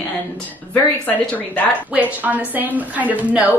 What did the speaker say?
And very excited to read that, which on the same kind of note,